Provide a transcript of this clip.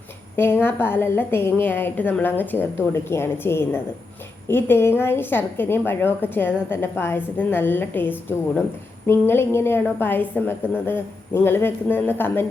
തേങ്ങാപ്പാലല്ല, തേങ്ങയായിട്ട് നമ്മളങ്ങ് ചേർത്ത് കൊടുക്കുകയാണ് ചെയ്യുന്നത്. ഈ തേങ്ങായും ശർക്കരയും പഴമൊക്കെ ചേർന്നാൽ തന്നെ പായസത്തിന് നല്ല ടേസ്റ്റ് കൂടും. നിങ്ങളിങ്ങനെയാണോ പായസം വെക്കുന്നത്? നിങ്ങൾ വെക്കുന്നതെന്ന് കമൻറ്റ്.